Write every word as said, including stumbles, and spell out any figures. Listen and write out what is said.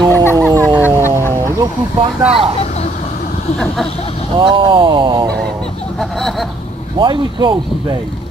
No, no Foodpanda. Oh. Why we close today?